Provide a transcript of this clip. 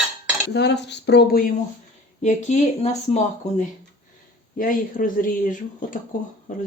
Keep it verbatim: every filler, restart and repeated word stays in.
Зараз спробуємо, які на смак вони. Я їх розріжу, отако.